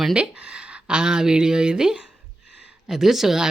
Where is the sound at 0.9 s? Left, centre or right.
Right.